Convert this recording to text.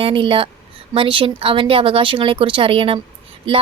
പറയാനില്ല. മനുഷ്യൻ അവന്റെ അവകാശങ്ങളെക്കുറിച്ച് അറിയണം.